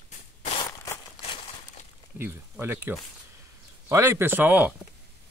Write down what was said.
Lívia, olha aqui, ó. Olha aí, pessoal, ó.